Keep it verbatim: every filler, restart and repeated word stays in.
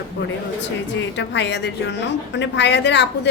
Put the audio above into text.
তারপরে হচ্ছে যে এটা ভাইয়াদের জন্য, মানে ভাইয়াদের আপুদের।